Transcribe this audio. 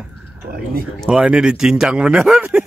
Wah, ini dicincang beneran.